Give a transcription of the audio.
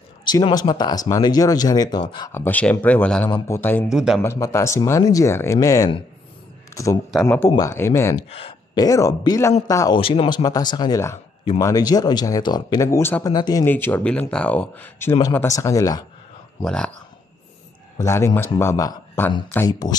Sino mas mataas, manager o janitor? Aba, syempre, wala naman po tayong duda. Mas mataas si manager. Amen. Tama po ba? Amen. Pero bilang tao, sino mas mataas sa kanila? Yung manager o janitor? Pinag-uusapan natin yung nature bilang tao. Sino mas mataas sa kanila? Wala. Wala ring mas mababa. Pantay po.